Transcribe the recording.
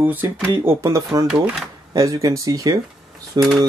Simply open the front door, as you can see here. So